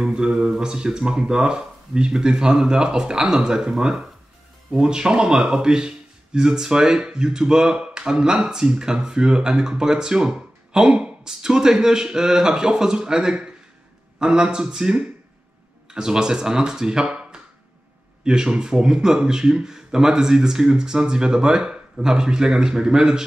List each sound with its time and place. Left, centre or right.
0.0 s a man's voice: right